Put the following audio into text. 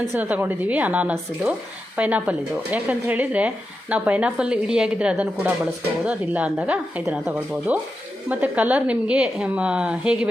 ತೊಗೊಂಡಿದ್ದೀವಿ ಅನಾನಸ್ದು, ಪೈನಾಪಲ್ ಇದು. ಯಾಕಂತ ಹೇಳಿದರೆ ನಾವು ಪೈನಾಪಲ್ ಇಡಿಯಾಗಿದ್ದರೆ ಅದನ್ನು ಕೂಡ ಬಳಸ್ಕೋಬೋದು, ಅದಿಲ್ಲ ಅಂದಾಗ ಇದನ್ನು ತೊಗೊಳ್ಬೋದು. ಮತ್ತು ಕಲರ್ ನಿಮಗೆ ಹೇಗೆ.